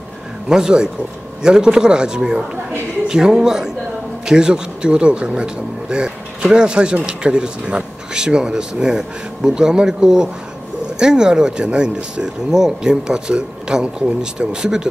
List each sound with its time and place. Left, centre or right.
0.5 s speech: centre